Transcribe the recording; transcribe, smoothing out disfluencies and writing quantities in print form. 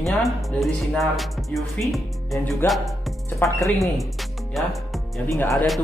Dari sinar UV dan juga cepat kering nih ya. Jadi nggak ada tuh.